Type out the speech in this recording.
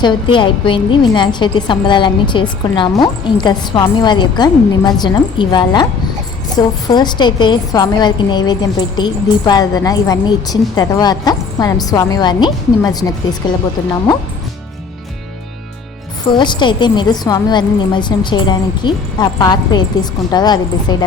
చవితి అయిపోయింది. వినాయక చవితి సంబరాలన్నీ చేసుకున్నాము. ఇంకా స్వామివారి యొక్క నిమజ్జనం ఇవాళ. సో ఫస్ట్ అయితే స్వామివారికి నైవేద్యం పెట్టి దీపారాధన ఇవన్నీ ఇచ్చిన తర్వాత మనం స్వామివారిని నిమజ్జనకు తీసుకెళ్ళబోతున్నాము. ఫస్ట్ అయితే మీరు స్వామివారిని నిమజ్జనం చేయడానికి ఆ పాత్ర ఏది తీసుకుంటారో అది డిసైడ్.